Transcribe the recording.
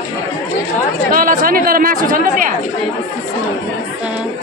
तल छ नि, तर मासु छ नि त त्यहाँ।